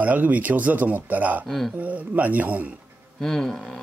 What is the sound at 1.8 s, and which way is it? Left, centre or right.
Speech, right.